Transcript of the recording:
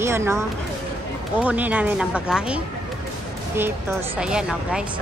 Yun, no. Kukunin namin ang bagahe dito sa yan, oh, guys.